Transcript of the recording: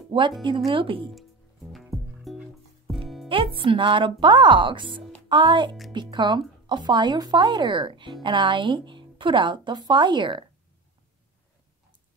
What it will be? It's not a box. I become a firefighter and I put out the fire.